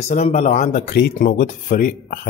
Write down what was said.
يا سلام بقى لو عندك ريت موجود في الفريق.